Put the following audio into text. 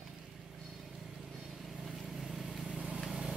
(no speech)